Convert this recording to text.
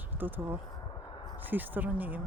Тут в цій стороні.